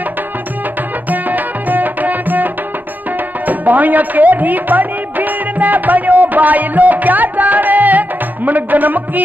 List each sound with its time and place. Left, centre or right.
1.1 s music: right